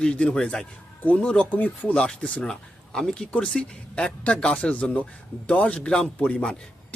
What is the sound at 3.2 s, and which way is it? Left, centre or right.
Speech, left.